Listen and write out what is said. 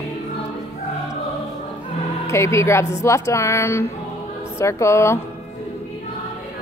KP grabs his left arm, circle.